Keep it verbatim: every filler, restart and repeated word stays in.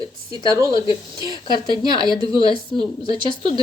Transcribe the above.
Всі тарологи, карта дня, а я дивилась, ну, зачасту.